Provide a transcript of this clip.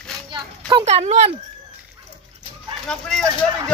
Không cắn luôn. Ngọc cứ đi ra giữa.